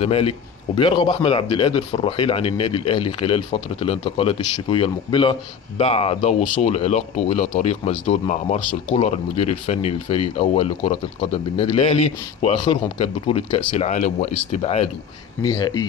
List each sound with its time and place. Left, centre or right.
0.0 s a man's voice: left